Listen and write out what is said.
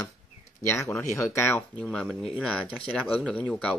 Giá của nó thì hơi cao nhưng mà mình nghĩ là chắc sẽ đáp ứng được cái nhu cầu.